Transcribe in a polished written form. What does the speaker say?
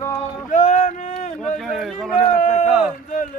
Ok, Colonel PK.